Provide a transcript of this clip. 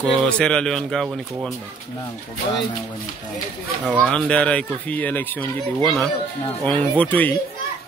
Ko Sierra Leone ga woni ko wonɗon? Naam, ko ga men woni toon. Awa, hannde aray ko fii élection ji ɗi wona. Naam. On votoyi?